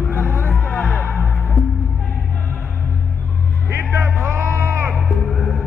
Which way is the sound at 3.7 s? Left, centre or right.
Right.